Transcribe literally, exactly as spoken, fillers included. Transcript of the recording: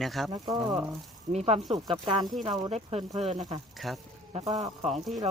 นะครับ แล้วก็ อ๋อ มีความสุขกับการที่เราได้เพลินๆนะคะ ครับ แล้วก็ของที่เรา